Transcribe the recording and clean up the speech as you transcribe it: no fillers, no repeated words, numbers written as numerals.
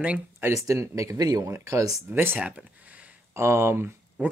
I just didn't make a video on it because this happened. We're